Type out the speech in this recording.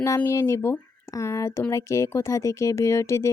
নামিয়ে নিব। আর তোমরা কে কোথা থেকে ভিডিওটি।